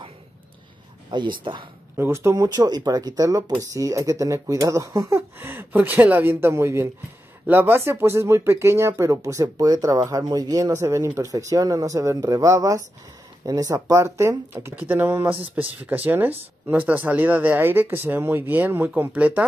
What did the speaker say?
Ahí está. Me gustó mucho y para quitarlo pues sí hay que tener cuidado porque la avienta muy bien. La base pues es muy pequeña, pero pues se puede trabajar muy bien, no se ven imperfecciones, no se ven rebabas en esa parte. Aquí tenemos más especificaciones. Nuestra salida de aire que se ve muy bien, muy completa.